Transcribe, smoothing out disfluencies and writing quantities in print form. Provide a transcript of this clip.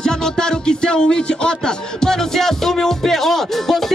Já notaram que cê é um idiota? Mano, cê assume um PO. Você